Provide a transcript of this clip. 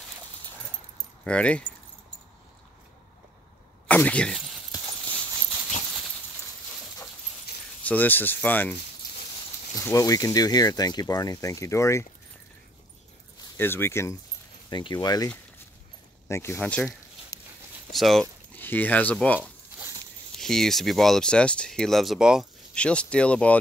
Ready? I'm gonna get it. So this is fun. What we can do here, thank you Barney, thank you Dory, is we can, thank you Wiley, thank you Hunter. So he has a ball. He used to be ball obsessed. He loves a ball. She'll steal a ball.